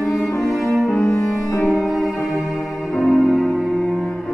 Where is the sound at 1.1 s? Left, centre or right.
Left.